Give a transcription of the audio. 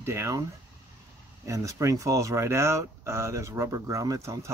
Down, and the spring falls right out. There's rubber grommets on top.